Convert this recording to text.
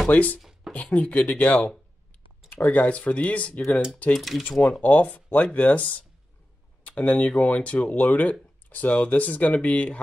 place and you're good to go. All right, guys, for these, you're going to take each one off like this, and then you're going to load it. So this is going to be